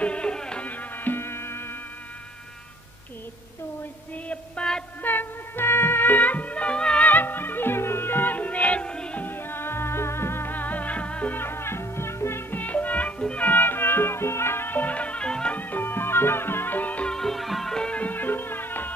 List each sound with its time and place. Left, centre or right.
0.0 s music: left
0.7 s music: left
4.3 s a sound: centre
5.0 s music: left
7.1 s music: left; by 9.2 s centre
9.2 s music: left
10.5 s music: left
11.3 s music: left
12.5 s music: left
15.5 s music: left
17.0 s music: centre
17.7 s music: left
18.0 s music: left